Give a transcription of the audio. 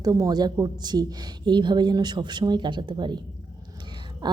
মজা করছি, এইভাবে যেন সবসময় কাটাতে পারি।